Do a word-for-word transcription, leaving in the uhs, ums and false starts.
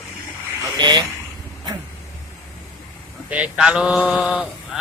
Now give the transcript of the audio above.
Oke. Oke, kalau.